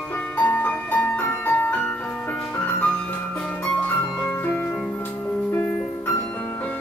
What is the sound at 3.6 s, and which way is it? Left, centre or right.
Music, left.